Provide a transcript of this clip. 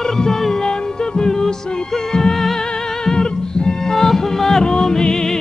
De lentebloesem kleurt. Ach, waarom?